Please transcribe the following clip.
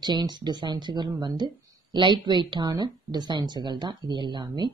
Chains டிசைன்ஸுகளும் வந்து light வெயிட்டான டிசைன்ஸுகள் தான் இது எல்லாமே.